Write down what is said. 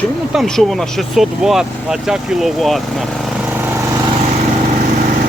Ну там що вона 600 Вт, а ця кіловатна.